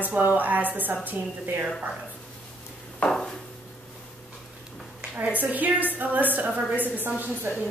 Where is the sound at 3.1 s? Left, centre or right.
Centre.